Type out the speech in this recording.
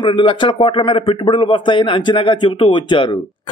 2 లక్షల కోట్ల మేర పెట్టుబడులు వస్తాయని అంచనాగా చెబుతూ వచ్చారు.